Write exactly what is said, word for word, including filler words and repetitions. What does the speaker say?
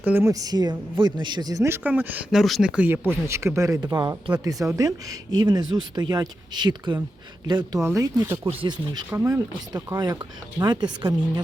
Килими всі видно, що зі знижками. На рушники є позначки "бери два, плати за один". І внизу стоять щітки для туалетні, також зі знижками. Ось така, як, знаєте, з каміння.